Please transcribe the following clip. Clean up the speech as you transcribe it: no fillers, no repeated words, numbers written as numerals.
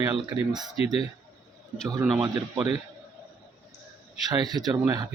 আল কারীম মসজিদে জোহর নামাজের পরে শায়েখে চরমোনাই।